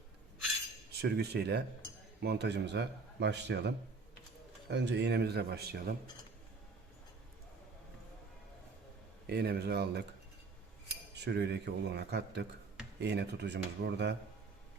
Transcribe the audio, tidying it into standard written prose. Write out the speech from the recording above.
Sürgüsüyle montajımıza başlayalım. Önce iğnemizle başlayalım. İğnemizi aldık. Sürgüdeki oluğuna kattık. İğne tutucumuz burada.